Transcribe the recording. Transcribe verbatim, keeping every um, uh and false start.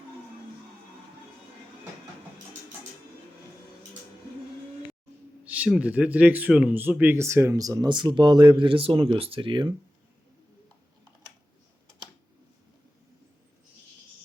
Şimdi de direksiyonumuzu bilgisayarımıza nasıl bağlayabiliriz onu göstereyim.